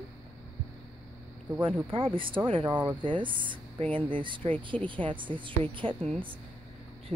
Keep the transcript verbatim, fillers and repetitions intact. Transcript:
The one who probably started all of this, bringing the stray kitty cats, the stray kittens, to